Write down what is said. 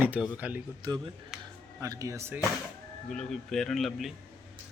নিতে হবে, খালি করতে হবে। আর কি আছে? এগুলো কি fair and lovely.